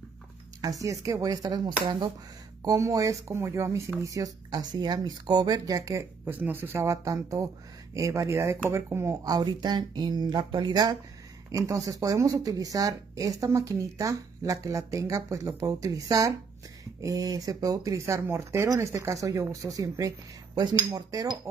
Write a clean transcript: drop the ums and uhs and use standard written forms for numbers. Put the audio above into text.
Así es que voy a estarles mostrando cómo es como yo a mis inicios hacía mis cover, ya que pues no se usaba tanto variedad de cover como ahorita en la actualidad. Entonces podemos utilizar esta maquinita, la que la tenga pues lo puedo utilizar. Se puede utilizar mortero, en este caso yo uso siempre pues mi mortero.